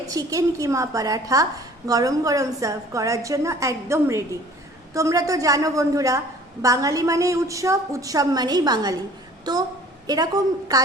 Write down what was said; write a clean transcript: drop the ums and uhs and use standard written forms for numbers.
Chicken কিমা পরাঠা গরম গরম serve করার জন্য একদম রেডি। তোমরা তো জানো বন্ধুরা, বাঙালি মানেই উৎসব, উৎসব মানেই বাঙালি। তো এরকম।